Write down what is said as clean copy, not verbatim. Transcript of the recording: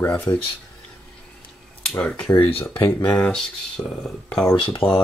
Graphics. It carries paint masks, power supply.